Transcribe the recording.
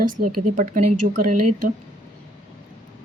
असलं की ते पटकन एकजीव करायला येतं.